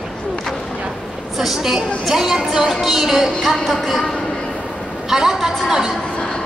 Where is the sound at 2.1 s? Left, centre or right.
Centre.